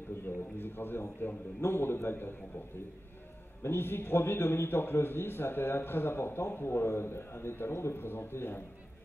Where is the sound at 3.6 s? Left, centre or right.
Left.